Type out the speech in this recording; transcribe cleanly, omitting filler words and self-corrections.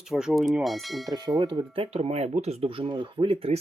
Важливий нюанс. Ультрафіолетовий детектор має бути з довжиною хвилі.